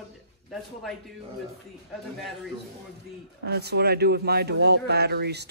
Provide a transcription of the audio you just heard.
That's what I do with the other batteries for the. That's what I do with my DeWalt batteries.